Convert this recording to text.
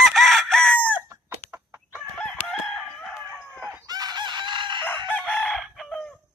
(no speech)